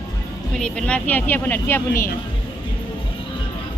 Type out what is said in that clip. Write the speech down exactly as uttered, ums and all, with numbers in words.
มื้อนี้เป็นมาเฟียเฟียผู้นั้นเฟียผู้นี้